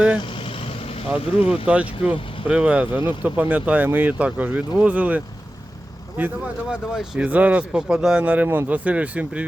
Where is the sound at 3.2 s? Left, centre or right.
Right.